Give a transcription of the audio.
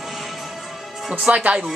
Looks like I